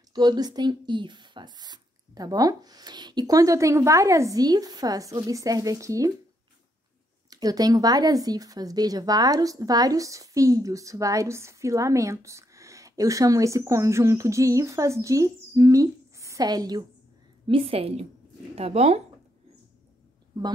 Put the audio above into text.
Todos têm hifas, tá bom? E quando eu tenho várias hifas, observe aqui, eu tenho várias hifas, veja, vários, vários fios, vários filamentos. Eu chamo esse conjunto de hifas de micélio, micélio, tá bom?